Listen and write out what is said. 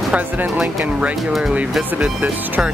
President Lincoln regularly visited this church.